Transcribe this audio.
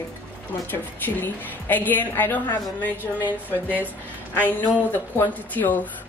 Much of chili. Again, I don't have a measurement for this. I know the quantity of